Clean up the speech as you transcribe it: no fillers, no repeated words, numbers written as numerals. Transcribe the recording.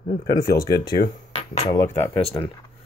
Pin feels good too. Let's have a look at that piston.